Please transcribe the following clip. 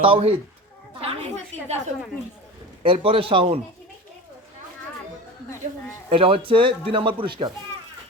তাওহিদ। এরপরে শাহুন। এটা হচ্ছে 2 নম্বর পুরস্কার।